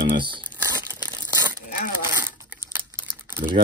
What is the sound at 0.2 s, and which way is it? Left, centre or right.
Crumpling, right.